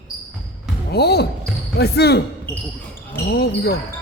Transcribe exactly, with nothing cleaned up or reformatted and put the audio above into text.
오, 나이스. 오, 공격.